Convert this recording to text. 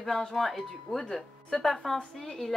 benjoin et du oud. Ce parfum-ci, il